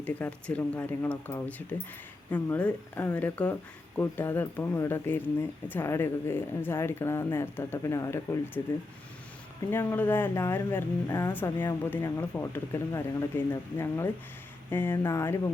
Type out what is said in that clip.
കരച്ചിലും കാര്യങ്ങളൊക്കെ ആവശ്യമായിട്ട് ഞങ്ങൾ അവരൊക്കെ കൂട്ടാതെ എളുപ്പം വീടൊക്കെ ഇരുന്ന് ചായ കുടിക്കണ നേരത്താട്ടോ പിന്നെ അവരൊക്കെ വിളിച്ചത്. പിന്നെ ഞങ്ങളിതാ എല്ലാവരും വരുന്ന ആ സമയമാകുമ്പോഴത്തേന് ഞങ്ങൾ ഫോട്ടോ എടുക്കലും കാര്യങ്ങളൊക്കെ ആയിരുന്നു. ഞങ്ങൾ 4.